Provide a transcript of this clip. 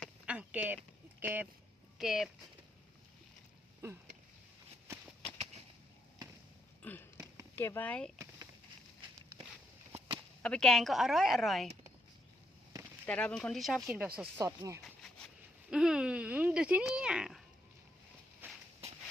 อ่ะเก็บ เก็บ เก็บ เก็บไว้ เอาไปแกงก็อร่อยอร่อย แต่เราเป็นคนที่ชอบกินแบบสดๆไง ดูที่นี่อ่ะ